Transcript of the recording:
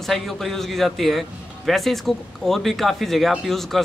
के ऊपर यूज़ की जाती है। वैसे इसको और भी काफ़ी जगह आप यूज़ कर।